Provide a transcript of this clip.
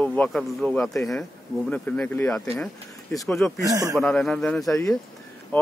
Walker लोग आते हैं, घूमने फिरने के लिए आते हैं, इसको जो पीसफुल बना रहना देना चाहिए।